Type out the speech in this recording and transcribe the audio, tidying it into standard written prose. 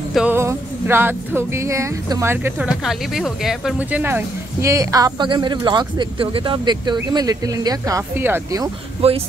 तो रात हो गई है तो मार्केट थोड़ा खाली भी हो गया है, पर मुझे ना ये आप अगर मेरे व्लॉग्स देखते होगे तो आप देखते होगे कि मैं लिटिल इंडिया काफ़ी आती हूँ। वो इस।